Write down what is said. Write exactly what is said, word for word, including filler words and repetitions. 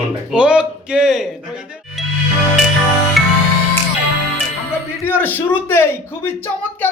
ওকে, আমরা ভিডিওর শুরুতেই খুবই চমৎকার।